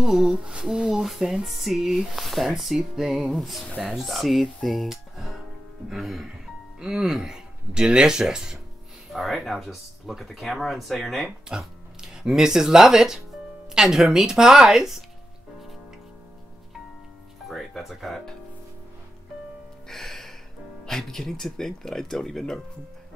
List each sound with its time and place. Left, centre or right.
0.0 s speech: centre
0.4 s speech: centre
4.6 s a sound: centre
5.9 s speech: centre
9.1 s speech: centre
11.4 s speech: centre
17.5 s speech: centre
19.9 s music: centre
20.8 s speech: centre